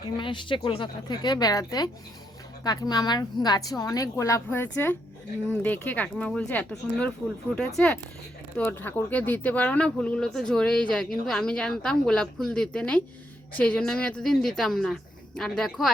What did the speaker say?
কাকিমা এসছে কলকাতা থেকে বেড়াতে। কাকিমা আমার গাছে অনেক গোলাপ হয়েছে, দেখে কাকিমা বলছে এত সুন্দর ফুল ফুটেছে, তো ঠাকুরকে দিতে পারো না, ফুলগুলো তো ঝরেই যায়। কিন্তু আমি জানতাম গোলাপ ফুল দিতে নেই, সেই জন্য আমি এতদিন দিতাম না। আর দেখো।